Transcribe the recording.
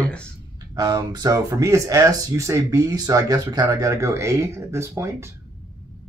Yes. So for me, it's S. You say B, so I guess we kind of got to go A at this point.